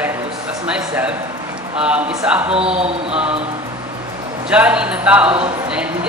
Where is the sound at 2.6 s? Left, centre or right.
Centre.